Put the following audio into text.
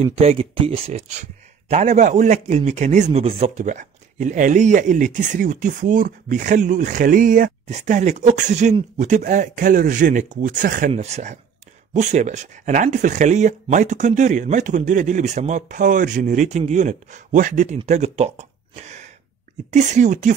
إنتاج ال TSH. تعالى بقى أقول لك ال mechanism بالظبط بقى، الآلية اللي T3 وال T4 بيخلوا الخلية تستهلك أكسجين وتبقى calorigenic وتسخن نفسها. بص يا باشا، أنا عندي في الخلية ميتوكوندريا، الميتوكوندريا دي اللي بيسموها power generating unit، وحدة إنتاج الطاقة. ال T3 وال T.